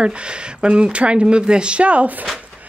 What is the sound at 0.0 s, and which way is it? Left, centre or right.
Speech, right.